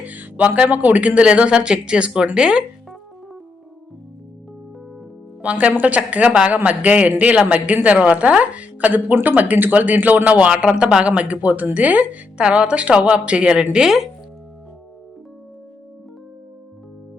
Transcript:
వంకాయ ముక్క ఉడికిందో లేదో ఒకసారి చెక్ చేసుకోండి. వంకాయ ముక్కలు చక్కగా బాగా మగ్గాయండి. ఇలా మగ్గిన తర్వాత కదుపుకుంటూ మగ్గించుకోవాలి. దీంట్లో ఉన్న వాటర్ అంతా బాగా మగ్గిపోతుంది. తర్వాత స్టవ్ ఆఫ్ చేయాలండి.